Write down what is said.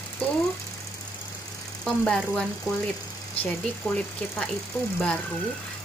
Itu pembaruan kulit. Jadi kulit kita itu baru.